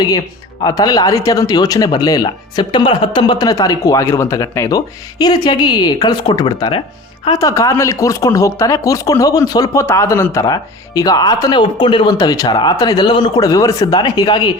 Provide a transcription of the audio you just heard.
ಅವರಿಗೆ ಆ ತಲೆಯಲ್ಲಿ ಆ ರೀತಿಯಾದಂಥ ಯೋಚನೆ ಬರಲೇ ಇಲ್ಲ. ಸೆಪ್ಟೆಂಬರ್ 19ನೇ ತಾರೀಕು ಆಗಿರುವಂಥ ಘಟನೆ ಇದು. ಈ ರೀತಿಯಾಗಿ ಕಳಿಸ್ಕೊಟ್ಟು ಬಿಡ್ತಾರೆ. ಆತ ಕಾರ್ನಲ್ಲಿ ಕೂರಿಸ್ಕೊಂಡು ಹೋಗ್ತಾನೆ. ಕೂರಿಸ್ಕೊಂಡು ಹೋಗಿ ಒಂದು ಸ್ವಲ್ಪ ಹೊತ್ತು ಆದ ನಂತರ ಈಗ ಆತನೇ ಒಪ್ಕೊಂಡಿರುವಂಥ ವಿಚಾರ, ಆತನ ಇದೆಲ್ಲವನ್ನು ಕೂಡ ವಿವರಿಸಿದ್ದಾನೆ. ಹೀಗಾಗಿ